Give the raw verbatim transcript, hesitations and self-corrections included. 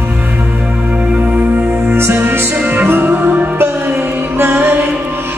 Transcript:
ใจฉันลุกไปไหน